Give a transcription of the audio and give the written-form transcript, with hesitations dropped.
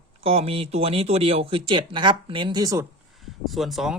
ก็มีตัวนี้ตัวเดียวคือ 7 นะครับ เน้นที่สุด ส่วน 2